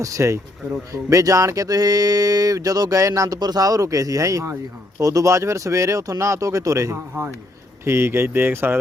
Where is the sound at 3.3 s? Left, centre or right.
Right.